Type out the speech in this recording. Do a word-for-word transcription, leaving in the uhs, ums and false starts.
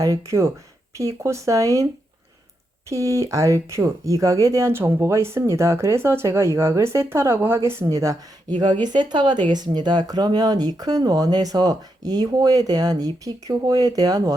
RQ, P 코사인 PRQ 이 각에 대한 정보가 있습니다. 그래서 제가 이 각을 세타라고 하겠습니다. 이 각이 세타가 되겠습니다. 그러면 이 큰 원에서 이 호에 대한 이 PQ 호에 대한 원.